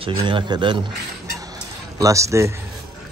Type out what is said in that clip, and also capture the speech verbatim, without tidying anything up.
So inilah keadaan last day.